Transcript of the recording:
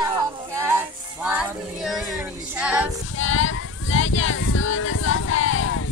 Ha kell, bármi jöjjön is el, legyen zöld ez a hely.